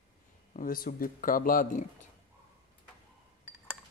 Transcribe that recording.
Vamos ver se o bico cabe lá dentro.